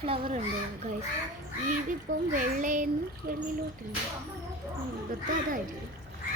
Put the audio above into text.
Flower ഉണ്ട് guys. ഇതിപ്പം വെള്ളയെന്ന് വെള്ളിയിലോട്ടുണ്ട്. മുഖത്ത് അതായിരിക്കും.